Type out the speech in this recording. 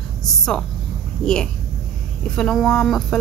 So, yeah. If unu want mi fi